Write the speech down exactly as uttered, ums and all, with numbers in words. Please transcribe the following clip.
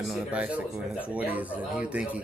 On a bicycle in his forties, and he think he.